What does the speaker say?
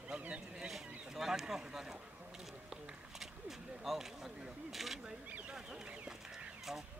आओ।